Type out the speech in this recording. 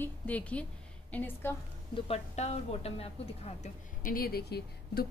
देखिए, एंड इसका दुपट्टा और बॉटम मैं आपको दिखाती हूँ। एंड ये देखिए।